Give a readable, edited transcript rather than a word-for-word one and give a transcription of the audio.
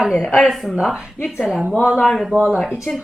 Arasında yükselen boğalar ve boğalar için.